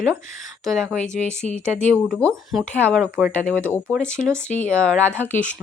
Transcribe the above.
তো দেখো এই যে এই সিঁড়িটা দিয়ে উঠবো, উঠে আবার ওপরটা দেবো। তো ওপরে ছিল শ্রী রাধাকৃষ্ণ।